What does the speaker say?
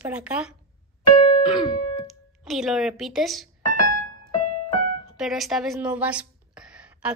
Para acá. Y lo repites. Pero esta vez no vas.